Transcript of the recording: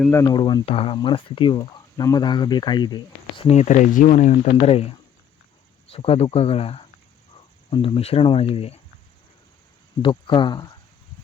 ನೋಡುವಂತಹ ಮನಸ್ಥಿತಿಯು ನಮ್ಮದಾಗಬೇಕಾಗಿದೆ. ಸ್ನೇಹಿತರೆ, ಜೀವನ ಅಂತಂದರೆ ಸುಖ ದುಃಖಗಳ ಒಂದು ಮಿಶ್ರಣವಾಗಿದೆ. ದುಃಖ.